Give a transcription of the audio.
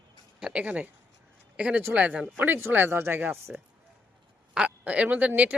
এখানে এখানে ঝোলায় দেন, অনেক ঝোলায় দেওয়ার জায়গা আছে। আর এর মধ্যে নেটের।